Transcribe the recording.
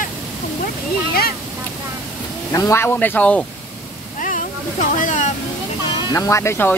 Không biết cái gì á. Năm ngoái uống Beso. Phải không? Beso hay là năm ngoái Beso.